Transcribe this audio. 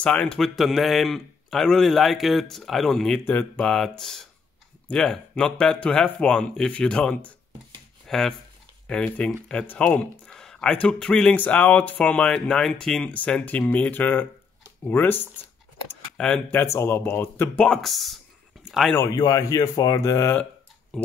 Signed with the name. I really like it. I don't need it, but yeah, not bad to have one if you don't have anything at home. I took 3 links out for my 19 centimeter wrist, and that's all about the box. I know you are here for the